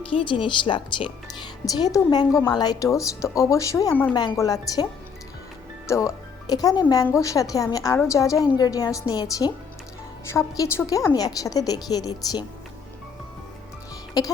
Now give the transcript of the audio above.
কী জিনিস লাগছে। যেহেতু ম্যাঙ্গো মালাই টোস্ট, তো অবশ্যই আমার ম্যাঙ্গো লাগছে। তো এখানে ম্যাঙ্গোর সাথে আমি আরও যা যা ইনগ্রেডিয়েন্টস নিয়েছি সব কিছুকে আমি একসাথে দেখিয়ে দিচ্ছি। এখানে।